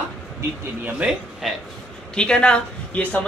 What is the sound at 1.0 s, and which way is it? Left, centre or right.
Speech, centre.